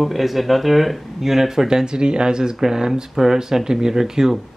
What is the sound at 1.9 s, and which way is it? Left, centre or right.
Speech, right.